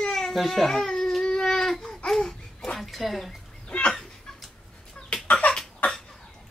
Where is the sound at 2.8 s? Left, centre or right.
Centre.